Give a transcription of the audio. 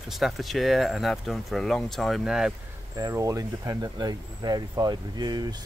For Staffordshire, and have done for a long time now. They're all independently verified reviews.